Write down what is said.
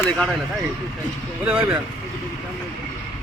काढायला काय बोले बाय.